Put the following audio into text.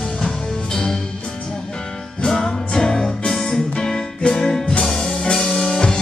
ใจ ของเธอก็สุขเกินพอ